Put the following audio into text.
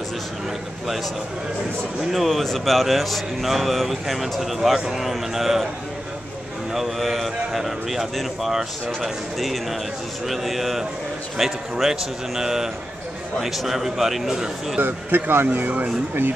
Position to make a play. So we knew it was about us. We came into the locker room and had to re-identify ourselves as a D and just really make the corrections and make sure everybody knew their fit. To pick on you, and you.